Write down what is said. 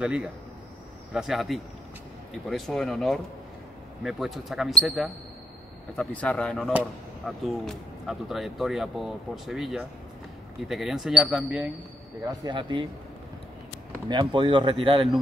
De Liga, gracias a ti. Y por eso, en honor, me he puesto esta camiseta, esta pizarra en honor a tu trayectoria por Sevilla. Y te quería enseñar también que gracias a ti me han podido retirar el número.